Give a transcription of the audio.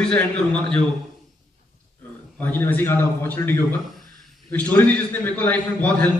से एंड करूंगा जो पाजी ने वैसे ही कहा था अपॉर्चुनिटी के ऊपर। तो स्टोरी थी जिसने मेरे को लाइफ में बहुत हेल्प।